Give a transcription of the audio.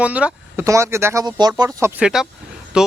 বন্ধুরা, তো তোমাদেরকে দেখাবো পরপর সব সেট। তো।